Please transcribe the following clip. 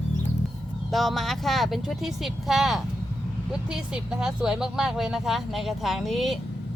ต่อมาค่ะเป็นชุดที่10ค่ะ ชุดที่10นะคะ สวยมากๆเลยนะคะ ในกระถางนี้